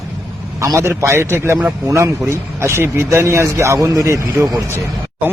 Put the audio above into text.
আমাদের পায়ে ঠেকলে আমরা প্রণাম করি, আর সেই বিদ্যা নিয়ে আজকে আগুন ধরিয়ে ভিডিও করছে।